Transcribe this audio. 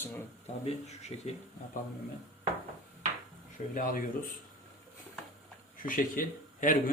Tabi şu şekil yapalım hemen. Şöyle alıyoruz. Şu şekil her gün.